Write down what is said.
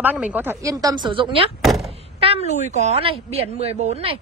Bác mình có thể yên tâm sử dụng nhé. Cam lùi có này, biển 14 này.